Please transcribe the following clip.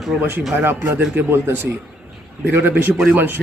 প্রবাসী ভাইরা, আপনাদেরকে বলতেছি, ভিডিওটা বেশি পরিমাণ।